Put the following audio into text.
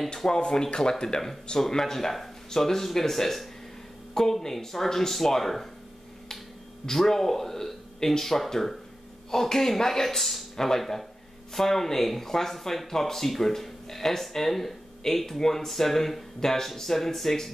And 12 when he collected them. So imagine that. So this is what it says. Code name, Sergeant Slaughter. Drill instructor. Okay, maggots! I like that. File name, classified top secret. SN 817-76.